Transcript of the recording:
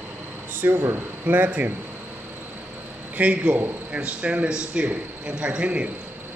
Silver, platinum, K-gold, and stainless steel, and titanium.